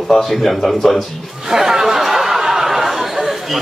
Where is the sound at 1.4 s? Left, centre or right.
Centre.